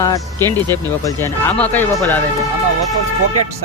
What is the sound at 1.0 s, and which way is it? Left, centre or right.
Speech, centre.